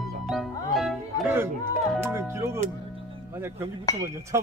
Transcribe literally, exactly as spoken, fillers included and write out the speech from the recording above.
우리는 우리는 기록은 만약 경기 붙으면 여차.